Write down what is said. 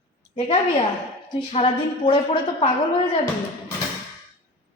এ কাবিয়া, তুই সারাদিন পড়ে পড়ে তো পাগল হয়ে যাবি।